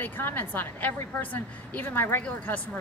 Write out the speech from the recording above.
Comments on it. Every person, even my regular customers.